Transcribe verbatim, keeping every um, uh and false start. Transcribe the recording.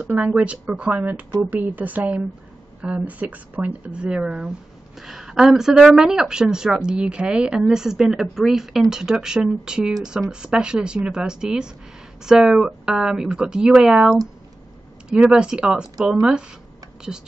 Language requirement will be the same, um, six point zero. Um, so there are many options throughout the U K, and this has been a brief introduction to some specialist universities. So um, we've got the U A L, University Arts Bournemouth, just